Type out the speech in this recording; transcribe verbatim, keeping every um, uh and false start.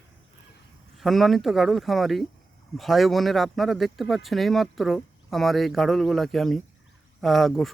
সম্মানিত গাড়ল খামারি ভাই বোনেরা, আপনারা দেখতে পাচ্ছেন এইমাত্র আমার এই গাড়লগুলাকে আমি গোসল।